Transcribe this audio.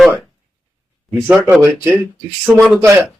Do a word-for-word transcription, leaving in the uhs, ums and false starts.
নয়। বিষয়টা হয়েছে দৃশ্যমানতায়।